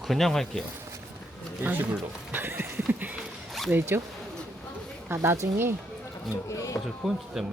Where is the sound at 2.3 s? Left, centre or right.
Right.